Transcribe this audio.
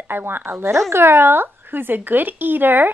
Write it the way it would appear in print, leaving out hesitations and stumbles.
I want a little girl who's a good eater.